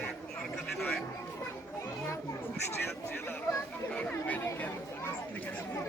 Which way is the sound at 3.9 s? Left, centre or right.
Centre.